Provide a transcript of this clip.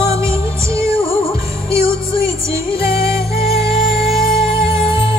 米酒，又醉一个。